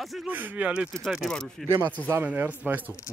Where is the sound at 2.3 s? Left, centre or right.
Right.